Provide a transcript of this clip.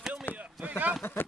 Fill me up. There you go.